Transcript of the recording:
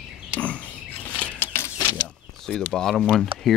Yeah, see the bottom one here?